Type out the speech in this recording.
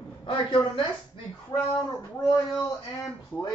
All right, coming up next, the Crown Royal and Play.